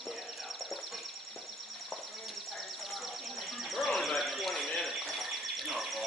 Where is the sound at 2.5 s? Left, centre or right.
Centre.